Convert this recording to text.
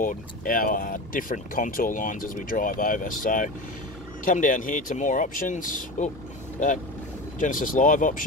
Our different contour lines as we drive over. So come down here to more options. Oh, back, Genesis Live option.